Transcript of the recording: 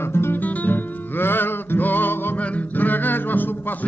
Del todo me entregué yo a su pasión.